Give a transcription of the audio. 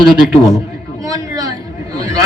যদি একটু বলো। মন রয়।